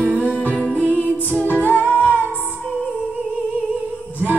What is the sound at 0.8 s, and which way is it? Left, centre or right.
Music, left.